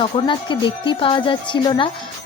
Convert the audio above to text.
জগন্নাথকে দেখতেই পাওয়া যাচ্ছিল না।